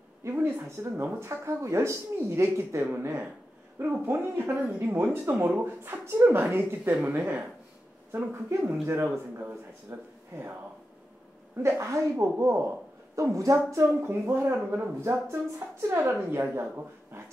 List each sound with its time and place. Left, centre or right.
0.2 s speech: right
1.2 s speech: right
4.7 s speech: right
11.6 s a woman's voice: right